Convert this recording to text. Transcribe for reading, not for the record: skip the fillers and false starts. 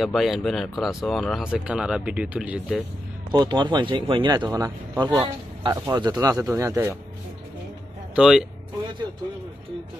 Báiyain bóinain ókkol asó, onorár hañsé ekkán añára video tuli didde. Hó, tuáñr fuain gín aito hona? Tuáñr fua zeto asé tuñí aite aiyó. Toi